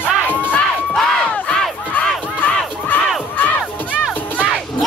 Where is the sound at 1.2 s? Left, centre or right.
Centre.